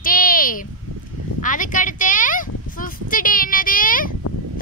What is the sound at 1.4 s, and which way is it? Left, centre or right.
A child's voice, left.